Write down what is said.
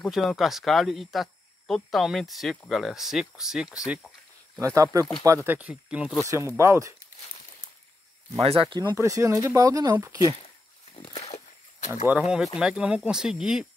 Tirando cascalho e tá totalmente seco, galera. Seco, seco, seco. Nós tava preocupado até que não trouxemos balde. Mas aqui não precisa nem de balde não, porque agora vamos ver como é que nós vamos conseguir.